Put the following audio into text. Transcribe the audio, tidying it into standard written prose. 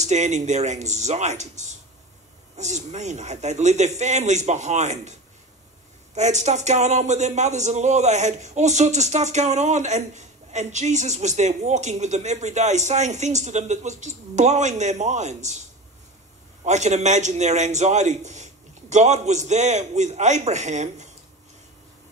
Understanding their anxieties. What does this mean? They'd leave their families behind. They had stuff going on with their mothers-in-law. They had all sorts of stuff going on. And Jesus was there walking with them every day, saying things to them that was just blowing their minds. I can imagine their anxiety. God was there with Abraham.